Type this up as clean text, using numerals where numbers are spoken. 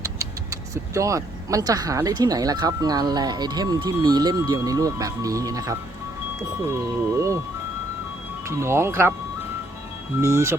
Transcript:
สุดยอดมันจะหาได้ที่ไหนล่ะครับ งาน rare item ที่มีเล่มเดียวในโลกแบบนี้นะครับ โอ้โห พี่น้องครับ มีเฉ